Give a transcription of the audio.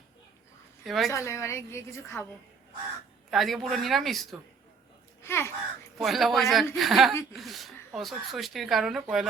এবারে চলো এবারে গিয়ে কিছু খাবো। আজকে পুরো নিরামিষ তো? হ্যাঁ। পয়লা বৈশাখ, অশোক ষষ্ঠীর কারণে পয়লা।